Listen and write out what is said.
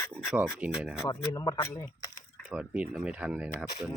ผมชอบจริงเลยนะครับ ถอดมีดน้ำมาทันเลย ถอดมีดแล้วไม่ทันเลยนะครับต้น